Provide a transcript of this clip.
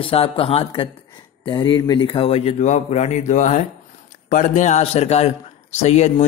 साहब का हाथ का तहरीर में लिखा हुआ ये दुआ पुरानी दुआ है, पढ़ दें आज सरकार सैयद।